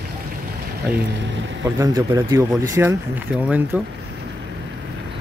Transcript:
Hay un importante operativo policial en este momento.